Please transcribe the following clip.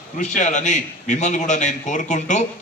కృషి చేయాలని మిమ్మల్ని కూడా నేను కోరుకుంటూ.